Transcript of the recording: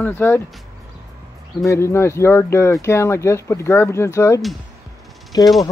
Inside, I made a nice yard can like this, put the garbage inside, table for.